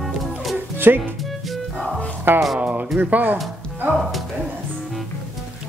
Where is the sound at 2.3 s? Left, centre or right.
Right.